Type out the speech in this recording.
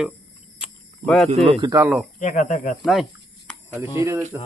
কয় আছে? লক্ষ্মী টালো। টাকা টাকা। নাই, খালি সিরে যাইতেছে।